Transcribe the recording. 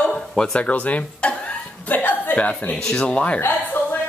What's that girl's name? Bethany. Bethany. She's a liar. That's hilarious.